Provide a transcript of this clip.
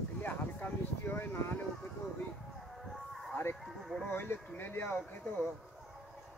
হালকা মিষ্টি হয়, না হলে ওকে তো ওই আর একটু বড় হইলে তুলে লিয়া ওকে তো।